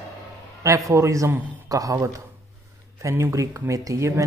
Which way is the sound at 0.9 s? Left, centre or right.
Right.